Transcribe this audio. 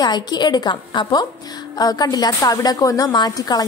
ആക്കി എടുക്കാം. അപ്പോൾ കണ്ടില്ല, തവിടൊക്കെ ഒന്ന് മാറ്റി.